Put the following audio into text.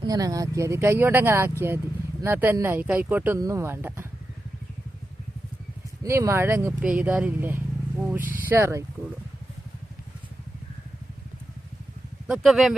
ഇങ്ങനെ ആക്കിയാൽ മതി, കൈയോണ്ടങ്ങനെ ആക്കിയാൽ മതി. എന്നാൽ തന്നെ ആയി, കൈക്കോട്ടൊന്നും വേണ്ട. ഇനി മഴ അങ്ങ് പെയ്താലില്ലേ ഉഷാറായിക്കോളും. ഇതൊക്കെ വേഗം.